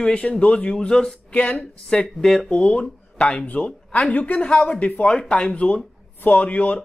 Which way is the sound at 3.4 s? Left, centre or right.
Left.